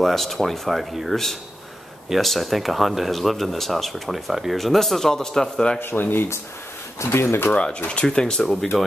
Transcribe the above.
Last 25 years. Yes, I think a Honda has lived in this house for 25 years. And this is all the stuff that actually needs to be in the garage. There's two things that will be going